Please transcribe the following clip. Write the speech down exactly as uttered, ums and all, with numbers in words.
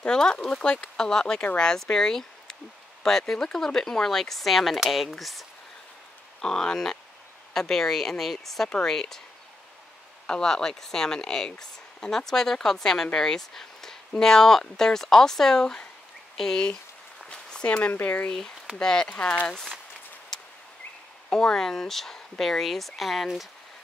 They're a lot look like a lot like a raspberry, but they look a little bit more like salmon eggs on a berry, and they separate a lot like salmon eggs, and that's why they're called salmonberries. Now there's also a salmonberry that has orange berries, and